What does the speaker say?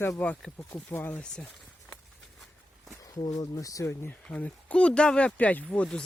Собаки покупалися. Холодно сьогодні. Вони: "Куди ви опять в воду?"